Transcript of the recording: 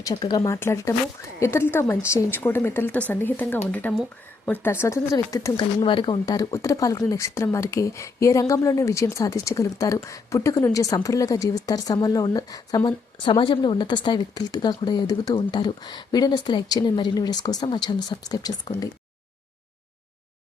చక్కగా మాట్లాడటము, ఇతరులతో మంచి చేయించుకోవడం, ఇతరులతో సన్నిహితంగా ఉండటము, స్వతంత్ర వ్యక్తిత్వం కలిగిన వారిగా ఉంటారు. ఉత్తర ఫాల్గుని నక్షత్రం వారికి ఏ రంగంలోనూ విజయం సాధించగలుగుతారు. పుట్టుక నుంచి సంపన్నులుగా జీవిస్తారు. సమాజంలో ఉన్నత స్థాయి వ్యక్తులుగా కూడా ఎదుగుతూ ఉంటారు. వీడియో నచ్చితే లైక్ చేయండి. మరిన్ని వీడియోస్ కోసం మా ఛానల్ సబ్స్క్రైబ్ చేసుకోండి.